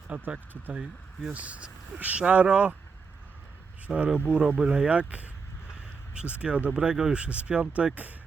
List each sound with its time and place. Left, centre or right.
0.1 s speech: right
0.7 s speech: centre
1.3 s speech: right
3.8 s speech: right
6.4 s speech: right